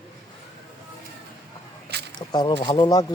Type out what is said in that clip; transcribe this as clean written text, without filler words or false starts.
তো কারো ভালো লাগলে।